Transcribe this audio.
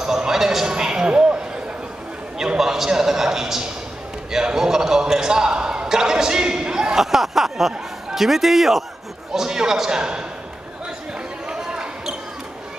番前田義文、4番市原孝明一。いや、豪華な顔ぶれ。さあ崖虫決めていいよ。惜しいよ、ガクちゃん。